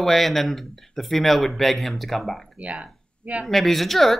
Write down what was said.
away, and then the female would beg him to come back. Yeah. Yeah. Maybe he's a jerk.